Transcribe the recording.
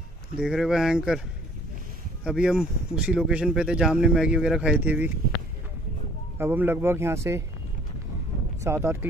देख रहे हो भाई एंकर, अभी हम उसी लोकेशन पे थे जहाँ हमने मैगी वगैरह खाई थी अभी। अब हम लगभग यहाँ से 7-8।